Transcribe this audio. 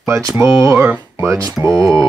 Much more, much more.